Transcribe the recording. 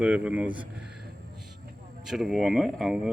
Воно червоне, але.